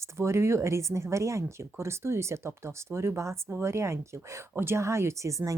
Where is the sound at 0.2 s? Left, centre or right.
Right.